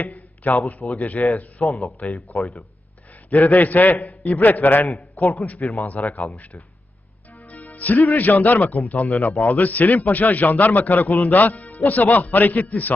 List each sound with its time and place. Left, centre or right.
0.0 s a sound: left
0.7 s a man's voice: left
2.1 s speech: centre
3.2 s a man's voice: left
7.5 s a man's voice: left